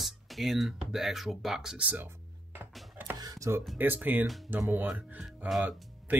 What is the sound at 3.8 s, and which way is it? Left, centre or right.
Speech, right.